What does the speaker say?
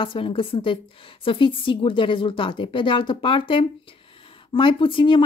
Astfel încât să fiți siguri de rezultate. Pe de altă parte, mai puțin e mai